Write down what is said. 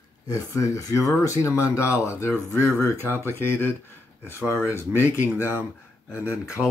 If you've ever seen a mandala, they're very, very complicated as far as making them and then